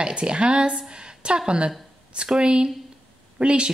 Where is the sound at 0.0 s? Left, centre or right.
Right.